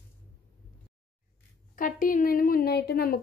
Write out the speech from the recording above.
cut ചെയ്യുന്നതിന് മുന്നായിട്ട് നമുക്ക്